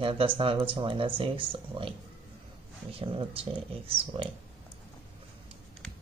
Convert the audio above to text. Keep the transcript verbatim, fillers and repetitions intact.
এখানে প্লাস হচ্ছে minus x Y, এখানে হচ্ছে এক্স ওয়াই।